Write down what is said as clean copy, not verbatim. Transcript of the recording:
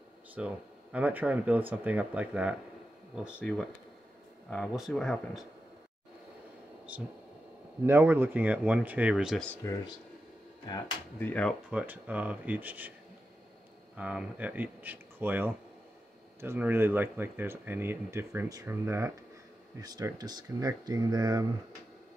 So I might try and build something up like that. We'll see what happens. So now we're looking at 1K resistors at the output of each coil. Doesn't really look like there's any difference from that. You start disconnecting them.